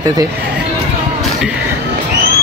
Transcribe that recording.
थे।